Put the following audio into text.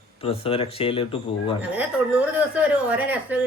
പ്രസവരക്ഷയിലോട്ട് പോവുകയാണ്. അങ്ങനെ 90 ദിവസം ഒരു ഓരോ നഷ്ടം.